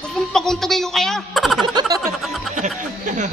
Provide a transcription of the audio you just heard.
Gusto mong paguntugin ko kaya?